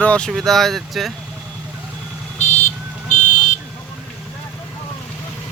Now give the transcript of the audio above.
অসুবিধা হয়ে যাচ্ছে।